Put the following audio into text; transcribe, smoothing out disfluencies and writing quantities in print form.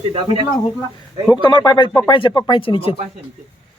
Hook તમારા પાસે, પગ પાસે છે, પગ પાસે છે નીચે.